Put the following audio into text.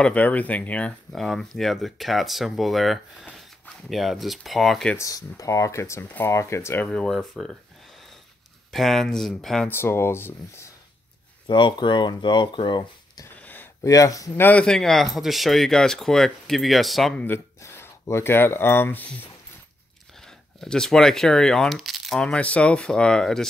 Of everything here. Yeah, the cat symbol there. Yeah, just pockets and pockets and pockets everywhere for pens and pencils and Velcro and Velcro. But yeah, another thing I'll just show you guys quick, give you guys something to look at. Just what I carry on myself. I just